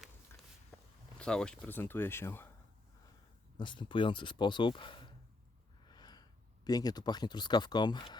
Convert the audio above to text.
Całość prezentuje się w następujący sposób. Pięknie tu pachnie truskawką.